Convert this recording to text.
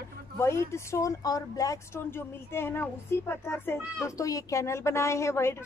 White stone और black stone जो मिलते हैं ना, उसी पत्थर से दोस्तों ये कैनल बनाए हैं। वाइट।